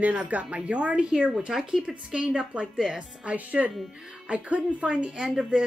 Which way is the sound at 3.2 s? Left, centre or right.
Right.